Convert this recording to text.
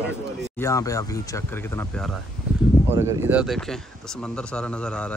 यहाँ पे आप व्यू चेक करें कितना प्यारा है। और अगर इधर देखें तो समंदर सारा नज़र आ रहा है।